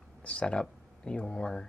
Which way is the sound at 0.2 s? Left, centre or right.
Left.